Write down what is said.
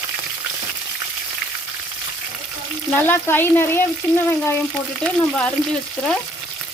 நல்லா கை நிறைய சின்ன வெங்காயம் போட்டுட்டு நம்ம அரிஞ்சு வச்சுக்கிற.